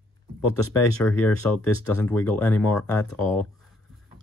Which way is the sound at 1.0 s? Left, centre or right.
Centre.